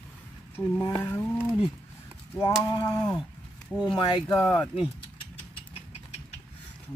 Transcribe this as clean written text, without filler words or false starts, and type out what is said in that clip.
ជួយមកនេះ Wow, oh my God នេះ។